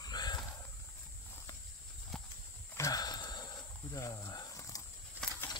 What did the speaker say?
보자.